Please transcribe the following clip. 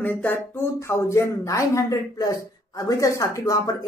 मिलता है 2900 प्लस। अभी तक सर्किट वहां पर।